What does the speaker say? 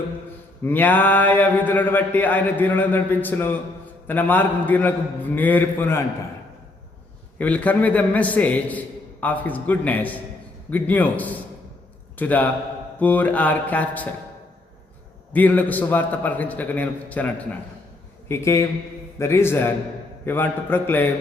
న్యాయ విధులను బట్టి ఆయన దీనులను నడిపించును, తన మార్గం దీనులకు నేర్పును అంటాడు. He will convey the message of his goodness, good news to the poor or captive. దీనులకు సువార్త ప్రకటించుటకు నేను వచ్చానంటున్నాడు. He came, the reason he want to proclaim.